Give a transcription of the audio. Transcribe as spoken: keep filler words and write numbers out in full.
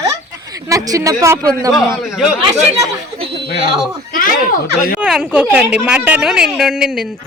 నాకు చిన్న పాప ఉందమ్మా అనుకోకండి. మటన్ నేను వండింది.